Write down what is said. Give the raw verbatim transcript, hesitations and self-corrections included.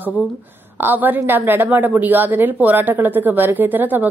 அவ்வாறு நாம் நடமாட முடியாதெனில் போராட்டக்களத்துக்கு வருகை தர தமக்கு.